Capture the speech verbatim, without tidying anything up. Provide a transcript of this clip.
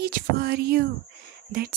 For you. That's.